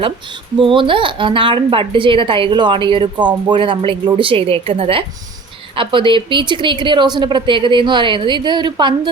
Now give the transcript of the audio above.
3 നാടൻ ബഡ് ചെയ്ത തൈകളുമാണ് ഈ ഒരു കോംബോയിൽ നമ്മൾ ഇൻക്ലൂഡ് ചെയ്തേക്കുന്നത്. അപ്പോൾ ദേ പീച്ച് ക്രീക്രി റോസിന്റെ പ്രത്യേകത എന്ന് പറയുന്നത് ഇത് ഒരു പന്ത്